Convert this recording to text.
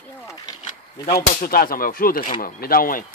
Me dá um pra chutar, Samuel. Chuta, Samuel. Me dá um aí.